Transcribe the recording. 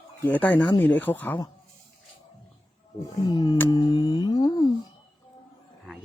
อยู่ไอ้ใต้น้ำนี่เลยไอ้ขาวๆอ่ะ โอ้ย หา